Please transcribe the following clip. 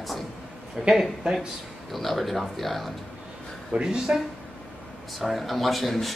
Okay, thanks. You'll never get off the island. What did you say? Sorry, I'm watching.